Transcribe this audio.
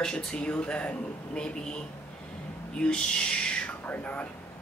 To you, then maybe you are not.